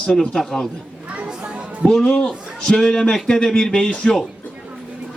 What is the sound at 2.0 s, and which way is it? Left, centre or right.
A man's voice, left.